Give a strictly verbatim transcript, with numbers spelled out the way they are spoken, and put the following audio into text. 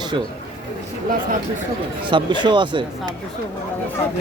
না, ছাব্বিশশো। ছাব্বিশশো আছে। ছাব্বিশশো।